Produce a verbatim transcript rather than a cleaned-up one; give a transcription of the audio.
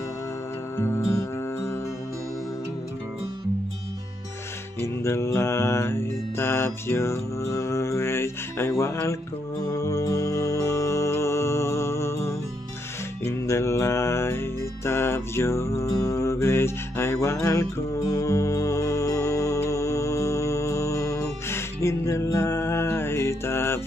In the light of your grace, I walk on. In the light of your grace, I walk on. In the light of